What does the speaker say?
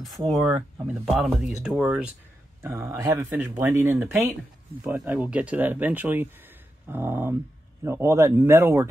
Floor, I mean, the bottom of these doors. I haven't finished blending in the paint, but I will get to that eventually. You know, all that metal work.